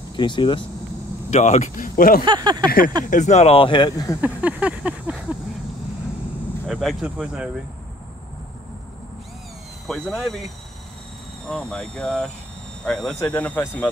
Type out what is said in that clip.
Can you see this? Dog. Well, it's not all hit. All right, back to the poison ivy. Poison ivy. Oh my gosh. All right, let's identify some other.